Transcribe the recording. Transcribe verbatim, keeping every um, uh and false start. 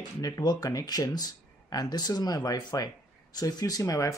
Network connections, and this is my Wi-Fi. So if you see, my Wi-Fi